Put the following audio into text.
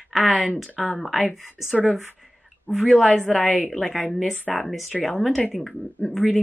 And I've sort of realized that I miss that mystery element. I think reading